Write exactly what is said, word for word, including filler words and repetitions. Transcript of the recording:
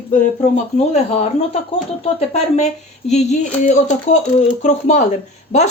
Промакнули гарно тако, то, то тепер ми її отако крохмалим. Бачите,